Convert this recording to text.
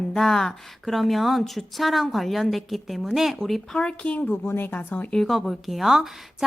한다. 그러면 주차랑 관련됐기 때문에 우리 parking 부분에 가서 읽어볼게요. 자,